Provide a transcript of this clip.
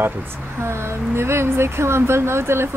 Ne vem, zdaj, ko imam bolj nov telefon.